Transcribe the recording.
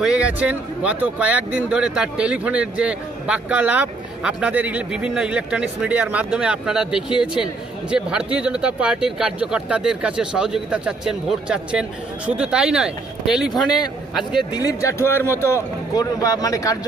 হয়ে গেছেন। গত কয়েকদিন ধরে তার টেলিফোনের যে বাক্যালাপ আপনাদের বিভিন্ন ইলেকট্রনিক্স মিডিয়ার মাধ্যমে আপনারা দেখিয়েছেন যে ভারতীয় জনতা পার্টির কার্যকর্তাদের কাছে সহযোগিতা চাচ্ছেন, ভোট চাচ্ছেন। শুধু তাই নয়, টেলিফোনে আজকে দিলীপ জাটুয়ার মতো মানে কার্য।